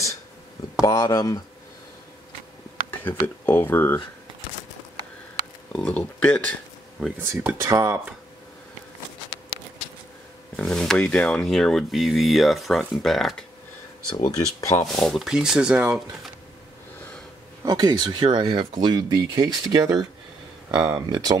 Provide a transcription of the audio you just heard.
The bottom, pivot over a little bit. We can see the top. And then way down here would be the front and back. So we'll just pop all the pieces out. Okay, so here I have glued the case together. It's